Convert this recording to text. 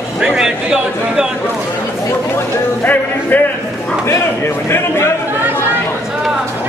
Bring your hand. Keep going. Keep going. Hey, we need a pin. Pin him. Pin him, brother.